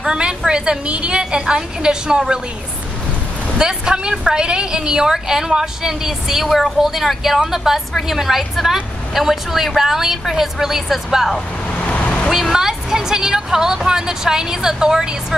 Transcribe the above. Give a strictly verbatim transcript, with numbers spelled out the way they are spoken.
Government for his immediate and unconditional release. This coming Friday in New York and Washington, D C, we're holding our Get on the Bus for Human Rights event, in which we'll be rallying for his release as well. We must continue to call upon the Chinese authorities for